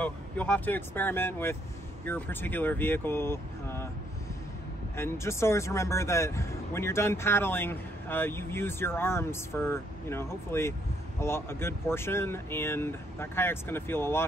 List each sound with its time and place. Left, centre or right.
0.0 s a man's voice: centre
4.9 s a man's voice: centre